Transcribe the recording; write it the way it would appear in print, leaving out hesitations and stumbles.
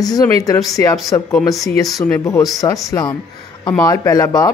अज़ीज़ों, मेरी तरफ से आप सबको मसीह यीशु में बहुत सा सलाम। अमाल पहला बाब।